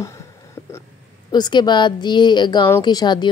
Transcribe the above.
उसके बाद ये गाँव की शादी।